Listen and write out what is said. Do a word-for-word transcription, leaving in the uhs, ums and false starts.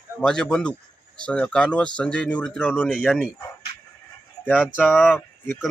माझे बंधू स कालवस संजय निवृत्तीराव लोणे यांनी त्याचा एकंदर.